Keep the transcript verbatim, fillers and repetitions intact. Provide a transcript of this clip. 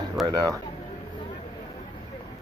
right now.